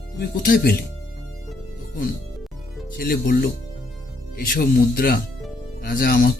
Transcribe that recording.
তুমি কোথায় পেলে? তখন ছেলে বলল, এসব মুদ্রা রাজা আমাকে।